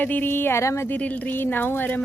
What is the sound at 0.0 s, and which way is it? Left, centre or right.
Speech, left.